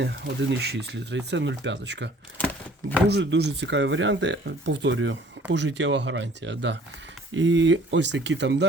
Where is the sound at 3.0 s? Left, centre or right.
Right.